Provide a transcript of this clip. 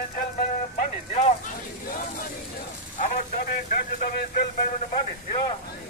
Self management ମାନି ନିଅ। ଆମର ଦାବି, ନ୍ୟାଯ୍ୟ ଦାବି, ସେଲ୍ଫ ମ୍ୟାନେଜମେଣ୍ଟ ମାନି ନିଅ।